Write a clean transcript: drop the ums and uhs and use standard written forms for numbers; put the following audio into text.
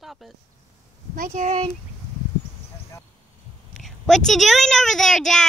Stop it. My turn. What you doing over there, Dad?